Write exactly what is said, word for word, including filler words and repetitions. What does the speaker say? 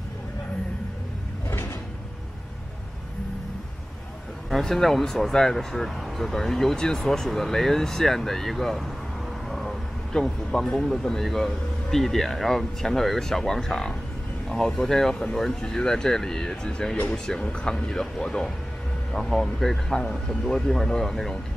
然后现在我们所在的是，就等于尤金所属的雷恩县的一个呃政府办公的这么一个地点，然后前头有一个小广场，然后昨天有很多人聚集在这里进行游行抗议的活动，然后我们可以看很多地方都有那种。